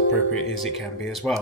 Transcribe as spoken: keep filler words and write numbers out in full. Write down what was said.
Appropriate as it can be as well.